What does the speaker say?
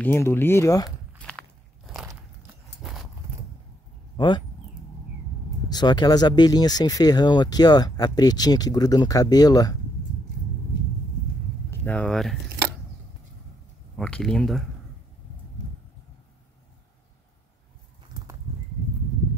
Lindo o lírio, ó. Ó. Só aquelas abelhinhas sem ferrão aqui, ó. A pretinha que gruda no cabelo, ó. Que da hora. Ó que lindo, ó.